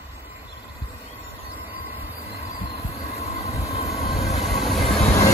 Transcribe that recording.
(no speech)